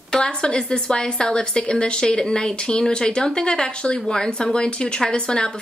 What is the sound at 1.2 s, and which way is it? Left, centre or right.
A woman's voice, left.